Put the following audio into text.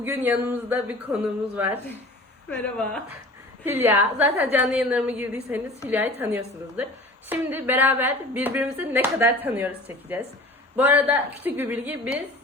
Bugün yanımızda bir konuğumuz var. Merhaba. Hülya. Zaten canlı yayınlarıma girdiyseniz Hülya'yı tanıyorsunuzdur. Şimdi beraber birbirimizi ne kadar tanıyoruz çekeceğiz. Bu arada küçük bir bilgi, biz